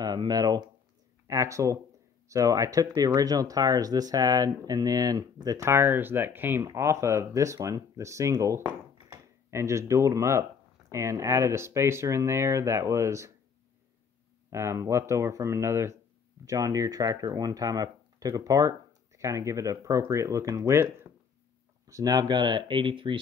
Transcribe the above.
metal axle. So I took the original tires this had, and then the tires that came off of this one, the single, and just dualed them up and added a spacer in there that was left over from another John Deere tractor at one time I took apart to kind of give it an appropriate looking width. So now I've got a 83